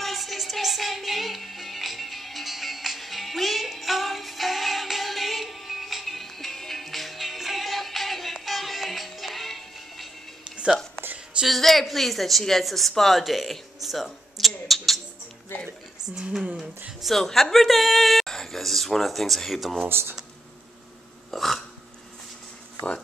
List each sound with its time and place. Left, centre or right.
0.0 s music: centre
11.4 s a woman's voice: centre
15.5 s speech: left
17.0 s a woman's voice: centre
18.2 s a sound: centre
19.9 s speech: right
21.3 s hiccup: centre